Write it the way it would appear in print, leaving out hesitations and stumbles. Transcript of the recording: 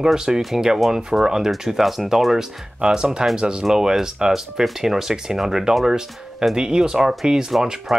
So you can get one for under $2,000, sometimes as low as $1,500 or $1,600. And the EOS RP's launch price